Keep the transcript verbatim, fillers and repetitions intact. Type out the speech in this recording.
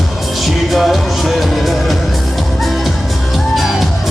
Ścigają się.